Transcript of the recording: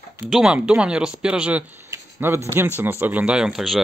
Duma mnie rozpiera, że nawet Niemcy nas oglądają, także.